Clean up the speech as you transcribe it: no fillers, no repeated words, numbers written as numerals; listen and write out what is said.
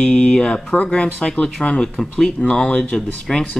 The programmed cyclotron with complete knowledge of the strengths